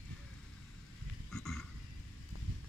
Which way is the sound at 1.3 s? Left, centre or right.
Centre.